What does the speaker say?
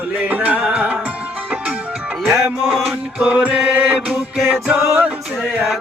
না, এমন করে বুকে জ্বলছে।